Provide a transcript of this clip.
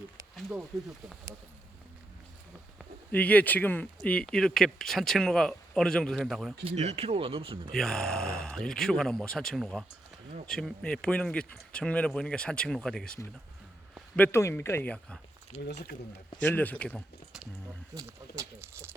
한다고 계셨던 받았잖아요. 이게 지금 이렇게 산책로가 어느 정도 된다고요? 1km가 넘습니다. 이야, 1km가 넘어 산책로가. 지금 보이는 게 정면에 보이는 게 산책로가 되겠습니다. 몇 동입니까 이게 아까? 16개 동. 16개 동.